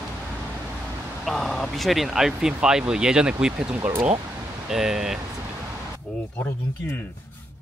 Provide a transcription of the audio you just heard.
아, 미쉐린 알핀 5 예전에 구입해둔 걸로 예, 했습니다. 오, 바로 눈길.